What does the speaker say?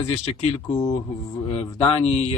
Jest jeszcze kilku w Danii.